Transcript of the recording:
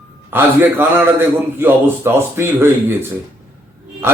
আজকে কানাডা দেখুন কি অবস্থা, অস্থির হয়ে গিয়েছে।